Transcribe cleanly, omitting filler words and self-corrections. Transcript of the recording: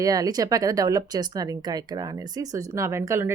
చేయాలి. చెప్పా కదా డెవలప్ చేస్తున్నారు ఇంకా ఇక్కడ అనేసి. సో నా వెనకాల ఉండే.